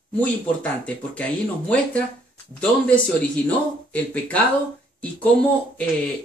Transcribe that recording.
Muy importante porque ahí nos muestra dónde se originó el pecado y cómo